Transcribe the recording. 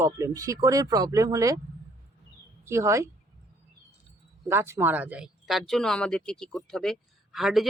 Problem, শিকড়ের problem হলে কি হয়, গাছ মারা যায়। তার জন্য আমাদেরকে কি করতে হবে, হার্ডে।